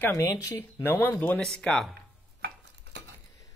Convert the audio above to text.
Praticamente não andou nesse carro.